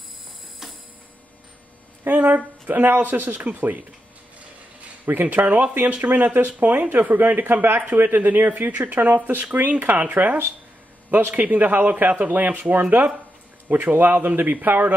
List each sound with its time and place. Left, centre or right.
2.0 s speech: right
5.0 s speech: right
11.1 s speech: right
11.4 s speech: right
13.7 s speech: right